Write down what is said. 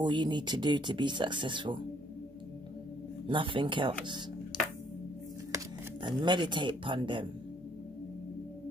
All you need to do to be successful. Nothing else. And meditate upon them.